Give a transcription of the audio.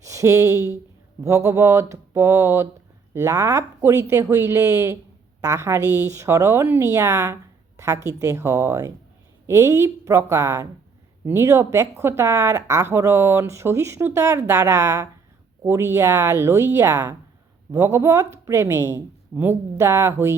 সেই ভগবৎ পদ লাভ করিতে হইলে তাহারই শরণ নিয়া থাকিতে হয়। এই প্রকার নিরপেক্ষতার আহরণ সহিষ্ণুতার দ্বারা করিয়া লইয়া ভগবৎ প্রেমে মুগ্ধা।